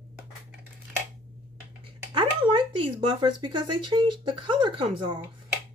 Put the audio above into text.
I don't like these buffers because they change, the color comes off.